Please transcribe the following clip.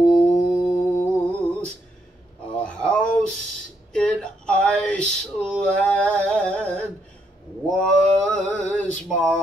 A house in Iceland was my.